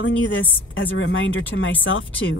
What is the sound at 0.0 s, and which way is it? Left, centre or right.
A woman's voice, left.